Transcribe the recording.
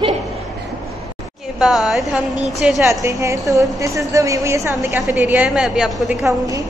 के बाद हम नीचे जाते हैं तो this is the view. ये सामने कैफेटेरिया है, मैं अभी आपको दिखाऊंगी।